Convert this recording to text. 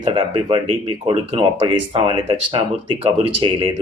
డబ్బివ్వండి, మీ కొడుకును అప్పగిస్తామని దక్షిణామూర్తి కబురు చేయలేదు.